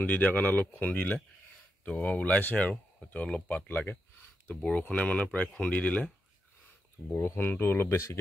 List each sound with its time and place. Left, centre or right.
0.0 s speech: left
4.6 s speech: centre
7.3 s speech: left